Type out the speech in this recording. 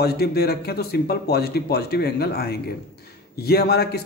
Positive दे रखे हैं तो simple positive positive angle आएंगे। ये हमारा किस